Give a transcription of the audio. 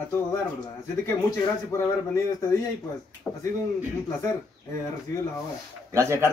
A todo dar, ¿verdad? Así de que muchas gracias por haber venido este día y pues ha sido un placer recibirlos ahora. Gracias, Carlos.